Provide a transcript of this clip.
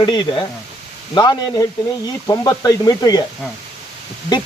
Ready ಇದೆ. ನಾನೇನು ಹೇಳ್ತೀನಿ, ಈ 95 ಮೀಟರ್ಗೆ.